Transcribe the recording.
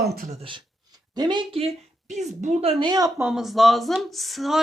Orantılıdır. Demek ki biz burada ne yapmamız lazım?